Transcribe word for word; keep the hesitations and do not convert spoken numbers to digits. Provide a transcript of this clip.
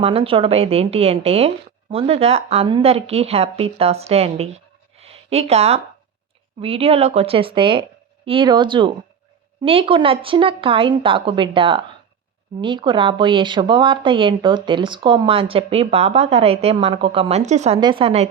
మనం చూడబోయేది ఏంటి అంటే, ముందుగా అందరికీ హ్యాపీ థర్స్డే అండి. ఇక వీడియోలోకి వచ్చేస్తే, ఈరోజు నీకు నచ్చిన కాయిన్ తాకు బిడ్డ, నీకు రాబోయే శుభవార్త ఏంటో తెలుసుకోమ్మా అని చెప్పి బాబాగారు అయితే మనకు ఒక మంచి సందేశాన్ని అయితే.